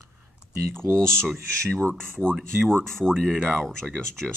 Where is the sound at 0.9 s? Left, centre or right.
Centre.